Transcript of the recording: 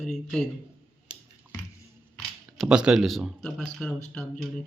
કરી કહી દઉં. તપાસ કરી લેશો? તપાસ કરાવું સ્ટાફ જોડે.